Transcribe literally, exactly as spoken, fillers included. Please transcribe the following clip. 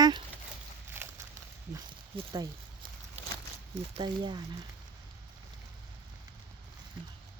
อยู่ใต้ อยู่ใต้หญ้านะ